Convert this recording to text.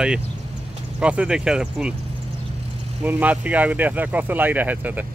कस्तो देखिया छ पुल? पुल माथि गएको देख्दा कस्तो लागिरहेछ त?